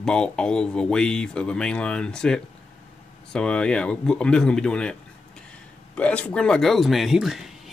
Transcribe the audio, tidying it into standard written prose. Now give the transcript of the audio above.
Bought all of a wave of a mainline set. So yeah, I'm definitely gonna be doing that. But as for Grimlock goes, man, he